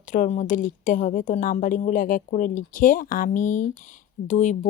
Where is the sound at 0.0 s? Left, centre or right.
Left.